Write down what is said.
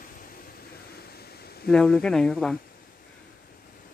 Leo lên cái này các bạn.